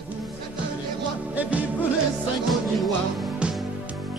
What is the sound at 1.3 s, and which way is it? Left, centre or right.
Music, centre.